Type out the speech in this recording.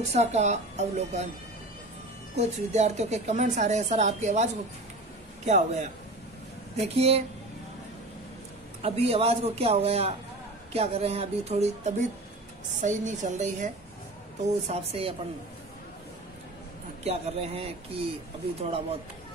परीक्षा का अवलोकन। कुछ विद्यार्थियों के कमेंट्स आ रहे हैं, सर आपकी आवाज़ को क्या हो गया। देखिए अभी आवाज़ को क्या हो गया, क्या कर रहे हैं, अभी थोड़ी तबीयत सही नहीं चल रही है, तो उस हिसाब से अपन क्या कर रहे हैं कि अभी थोड़ा बहुत।